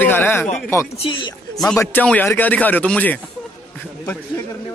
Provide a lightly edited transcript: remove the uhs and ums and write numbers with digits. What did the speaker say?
दिखा रहा है? Fuck. मैं बच्चा हूँ यार, क्या दिखा रहे हो तुम मुझे?